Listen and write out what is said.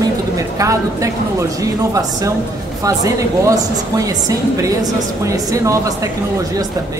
Do mercado, tecnologia, inovação, fazer negócios, conhecer empresas, conhecer novas tecnologias também.